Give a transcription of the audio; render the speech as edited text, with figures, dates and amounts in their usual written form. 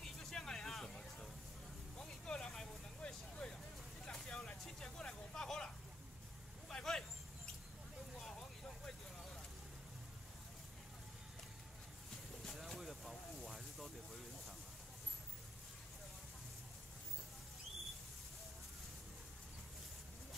是什么车？黄鱼个人来无2月10月啦，这6条来7只过来500块啦，500块。跟我黄鱼拢过掉啦，好啦。我现在为了保护我，还是都得回原厂啊。